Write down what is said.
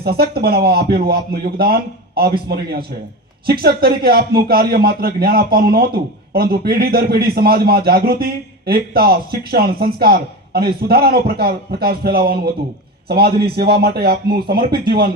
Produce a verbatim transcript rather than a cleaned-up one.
સશક્ત બનાવવા આપેલું આપનું યોગદાન અવિસ્મરણીય છે. શિક્ષક તરીકે આપનું કાર્ય માત્ર જ્ઞાન આપવાનું નહોતું, પરંતુ પેઢી દર પેઢી સમાજમાં જાગૃતિ, એકતા, શિક્ષણ, સંસ્કાર અને સુધારાનો પ્રકાર પ્રકાશ ફેલાવવાનું હતું. સમાજની સેવા માટે આપનું સમર્પિત જીવન.